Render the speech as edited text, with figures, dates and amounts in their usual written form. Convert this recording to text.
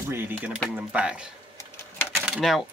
Really going to bring them back. Now,